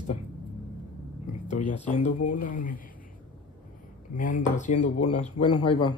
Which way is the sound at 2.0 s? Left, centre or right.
Left.